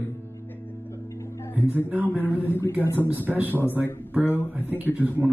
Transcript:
And he's like, no, man, I really think we got something special. I was like, bro, I think you're just one